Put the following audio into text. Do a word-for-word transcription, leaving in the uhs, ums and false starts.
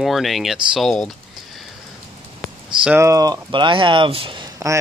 Morning it sold. So, but I have I